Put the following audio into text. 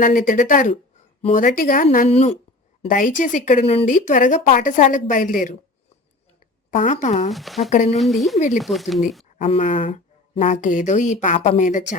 మనల్ని తిడతారు. మొదటిగా నన్ను. దయచేసి ఇక్కడి నుండి త్వరగా పాఠశాలకు బయలుదేరు. పాప అక్కడ నుండి వెళ్ళిపోతుంది. అమ్మా, నాకేదో ఈ పాప మీద.